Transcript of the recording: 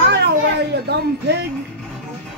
Die already, you dumb pig.